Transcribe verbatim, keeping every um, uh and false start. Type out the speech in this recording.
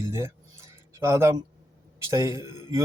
Şimdi adam işte.